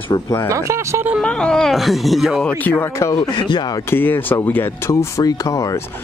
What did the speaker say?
Replied. I'm trying to show them my your QR code. Y'all can. So we got 2 free cards.